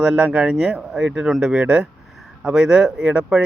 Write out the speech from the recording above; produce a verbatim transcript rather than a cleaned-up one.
അതെല്ലാം കഴിഞ്ഞ് ഇട്ടിട്ടുണ്ട് വീട്. അപ്പോൾ ഇത് ഇടപ്പഴി.